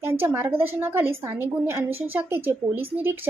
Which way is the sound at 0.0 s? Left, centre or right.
Right.